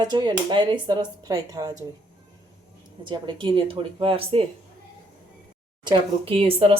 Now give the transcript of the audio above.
જોઈએ અને બહાર સરસ ફ્રાય થવા જોઈએ. હજી આપણે ઘીને થોડીક વાર છે. જે આપણું ઘી સરસ.